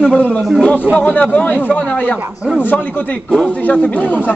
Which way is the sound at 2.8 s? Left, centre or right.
Left.